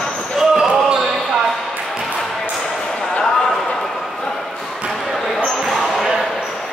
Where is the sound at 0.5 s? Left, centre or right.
Centre.